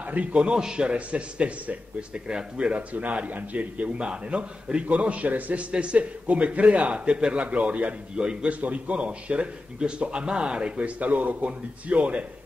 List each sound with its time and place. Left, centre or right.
0.0 s a man's voice: right
8.5 s a man's voice: right